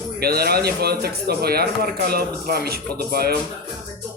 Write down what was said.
Generalnie wolę tekstowo Jarmark, ale obydwa mi się podobają.